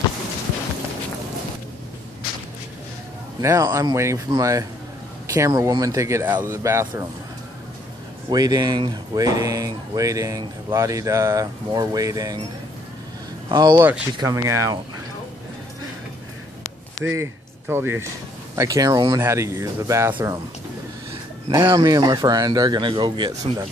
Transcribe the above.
Now I'm waiting for my camera woman to get out of the bathroom. Waiting, waiting, waiting, la-di-da, more waiting. Oh look, she's coming out. See, told you, my camera woman had to use the bathroom. Now me and my friend are gonna go get some Dunkin'